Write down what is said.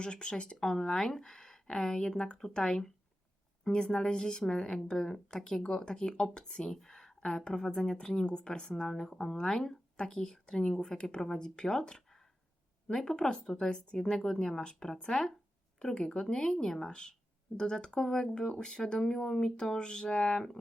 Możesz przejść online, jednak tutaj nie znaleźliśmy jakby takiej opcji prowadzenia treningów personalnych online, takich treningów, jakie prowadzi Piotr. No i po prostu to jest: jednego dnia masz pracę, drugiego dnia jej nie masz. Dodatkowo jakby uświadomiło mi to, że